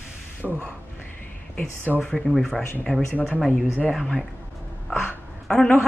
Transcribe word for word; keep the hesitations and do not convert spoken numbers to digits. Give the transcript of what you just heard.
Oh, it's so freaking refreshing. Every single time I use it, I'm like, ah, I don't know how.